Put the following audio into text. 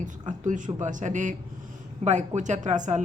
अतुल सुभाष याने बायकोच्या त्रासाला.